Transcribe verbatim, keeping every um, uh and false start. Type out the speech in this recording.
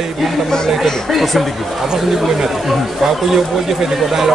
Moom tam noonu lay tëddee. Fasu ndigg. Waaw, fasu ndigg luy metti. Waaw, ku ñëw boo jëfandikoo daañu la.